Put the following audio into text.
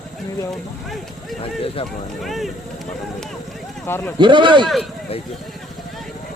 మీది ఎవరు? 20. బైక్.